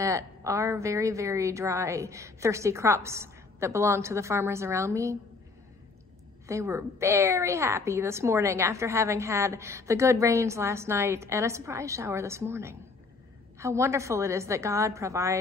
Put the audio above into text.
That our very, very dry, thirsty crops that belong to the farmers around me, they were very happy this morning after having had the good rains last night and a surprise shower this morning. How wonderful it is that God provides.